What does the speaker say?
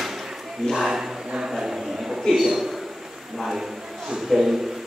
未来咱台湾阁继续来实现。